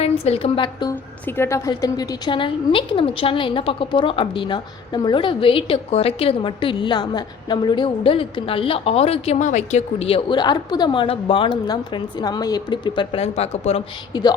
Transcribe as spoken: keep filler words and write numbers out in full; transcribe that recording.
Friends, welcome back to Secret of Health and Beauty channel. இன்றைக்கி நம்ம சேனலில் என்ன பார்க்க போகிறோம் அப்படின்னா, நம்மளோட வெயிட்டை குறைக்கிறது மட்டும் இல்லாமல் நம்மளுடைய உடலுக்கு நல்ல ஆரோக்கியமாக வைக்கக்கூடிய ஒரு அற்புதமான பானம் தான் ஃப்ரெண்ட்ஸ் நம்ம எப்படி ப்ரிப்பேர் பண்ணுறதுன்னு பார்க்க போகிறோம். இது.